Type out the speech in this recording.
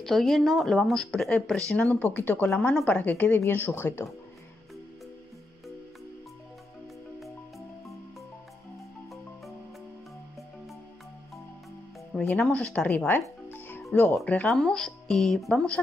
Todo lleno, lo vamos presionando un poquito con la mano para que quede bien sujeto. Lo llenamos hasta arriba, ¿eh? Luego regamos y vamos a